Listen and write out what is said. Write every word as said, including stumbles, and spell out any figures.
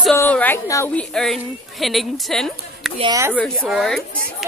So right now we are in Pennington Yes, Resort.